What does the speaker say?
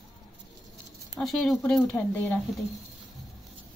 আর সেই উপরে উঠে দিয়ে রাখি দিই।